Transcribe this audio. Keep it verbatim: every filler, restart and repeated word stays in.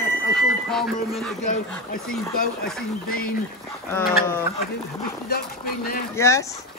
I saw Palmer a minute ago. I seen Boat. I seen Bean. Oh. I think Mister Duck's been there. Yes.